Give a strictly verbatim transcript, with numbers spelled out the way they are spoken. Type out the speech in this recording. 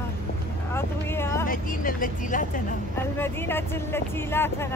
عضوية. المدينة التي لا تنام. المدينة التي لا تنام.